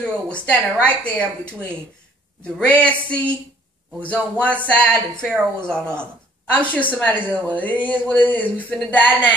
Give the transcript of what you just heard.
Was standing right there between the Red Sea was on one side and Pharaoh was on the other. I'm sure somebody said, well, it is what it is. We finna die now.